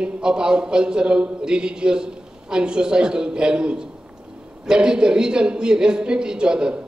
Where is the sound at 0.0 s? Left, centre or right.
Right.